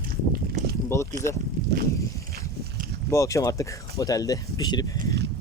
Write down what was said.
Balık güzel. Bu akşam artık otelde pişirip.